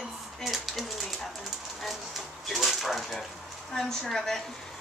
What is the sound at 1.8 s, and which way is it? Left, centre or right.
Bird, centre.